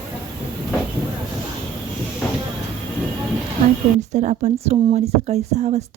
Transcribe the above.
Hi friends, तर आपण सोमवारी सकाळी 6 वाजता.